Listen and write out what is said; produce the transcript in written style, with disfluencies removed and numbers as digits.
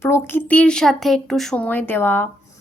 প্রকৃতির সাথে একটু সময় দেওয়া।